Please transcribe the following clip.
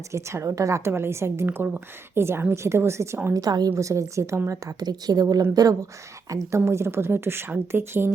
আজকে ছাড়, ওটা রাতেরবেলা এসে একদিন করবো। এই যে আমি খেতে বসেছি, অনি তো আগেই বসে গেছে, যেহেতু আমরা তাড়াতাড়ি খেয়ে দেবো বললাম বেরোবো একদম, ওই জন্য প্রথমে একটু শাক দিয়ে খেয়ে।